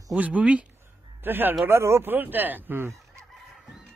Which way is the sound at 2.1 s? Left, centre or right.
Right.